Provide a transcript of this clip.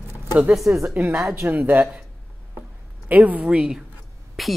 So this is, imagine that every P